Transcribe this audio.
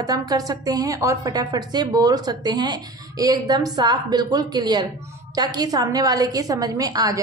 ख़त्म कर सकते हैं और फटाफट से बोल सकते हैं एकदम साफ, बिल्कुल क्लियर, ताकि सामने वाले की समझ में आ जाए।